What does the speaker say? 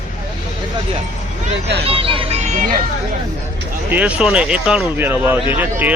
1391 રૂપિયાનો ભાવ થયો છે.